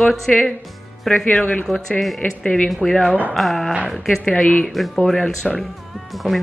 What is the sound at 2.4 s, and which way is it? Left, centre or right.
Speech, centre.